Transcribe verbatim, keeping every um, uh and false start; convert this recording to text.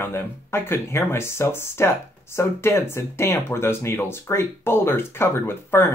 Them. I couldn't hear myself step, so dense and damp were those needles, great boulders covered with ferns.